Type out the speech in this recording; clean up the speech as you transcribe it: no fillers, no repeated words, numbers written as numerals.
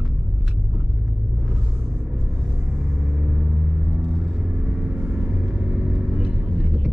(no speech)